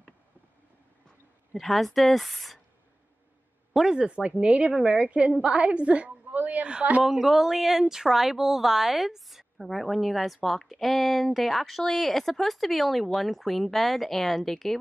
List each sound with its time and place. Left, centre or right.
1.5 s speech: centre
3.7 s a woman's voice: centre
7.1 s speech: centre